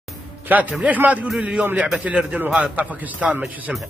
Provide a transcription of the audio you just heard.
كانتم ليش ما تقولوا لي اليوم لعبة الأردن وهاي طفكستان ما شو اسمها؟